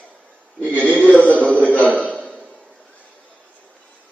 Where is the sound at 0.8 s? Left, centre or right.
Left.